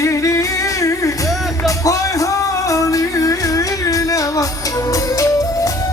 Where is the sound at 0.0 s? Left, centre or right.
Left.